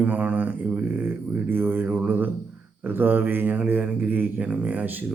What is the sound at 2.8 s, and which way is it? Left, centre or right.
Mantra, right.